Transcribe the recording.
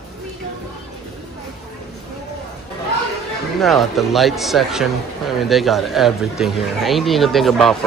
Now at the light section, I mean, they got everything here. Anything you can think about for